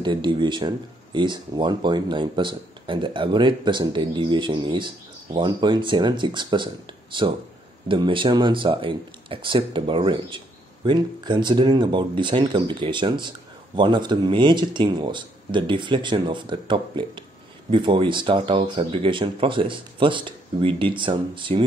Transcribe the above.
Deviation is 1.9% and the average percentage deviation is 1.76%. So the measurements are in acceptable range. When considering about design complications, one of the major thing was the deflection of the top plate. Before we start our fabrication process, first we did some